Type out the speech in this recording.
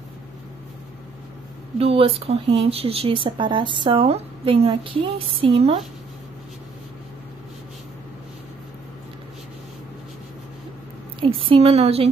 Duas correntes de separação, venho aqui em cima. Em cima não, gente,